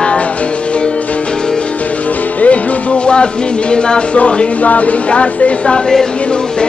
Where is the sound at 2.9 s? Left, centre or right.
Left.